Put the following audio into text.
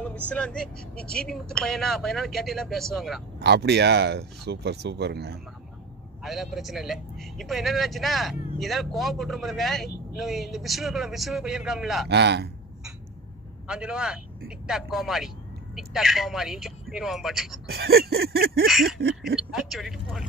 மிஸ்ல வந்து நீ ஜிபி முத்து பையனா பையனான்னு கேட்டு எல்லாம் பேசுவாங்களாம். அப்படியா? சூப்பர் சூப்பருங்க. ஆமா ஆமா, அதெல்லாம் பிரச்சனை இல்லை. இப்ப என்ன நினைச்சுன்னா ஏதாவது கோவப்பட்டுரும் பாருங்க. இல்ல இந்த விஷ்ணு இருக்கான், விஷ்ணு பையன் இருக்கான்ல, அவன் சொல்லுவான் டிக்டாக் கோமாளி டிக்டாக் கோமாளின்னு சொல்லிடுவான் பாட்டு சொல்லிட்டு போனான்.